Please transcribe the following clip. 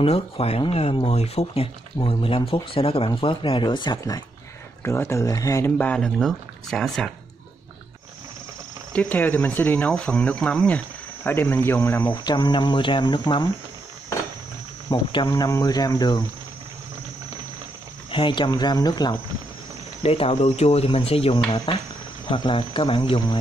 Nước khoảng 10 phút nha, 10-15 phút, sau đó các bạn vớt ra rửa sạch lại. Rửa từ 2 đến 3 lần nước, xả sạch. Tiếp theo thì mình sẽ đi nấu phần nước mắm nha. Ở đây mình dùng là 150g nước mắm, 150g đường, 200g nước lọc. Để tạo độ chua thì mình sẽ dùng là tắc, hoặc là các bạn dùng.